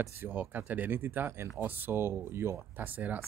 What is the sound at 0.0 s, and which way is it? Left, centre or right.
Speech, right.